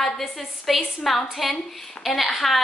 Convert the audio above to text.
This is Space Mountain, and it has